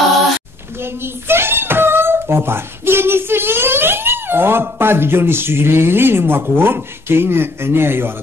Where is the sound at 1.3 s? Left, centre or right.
Right.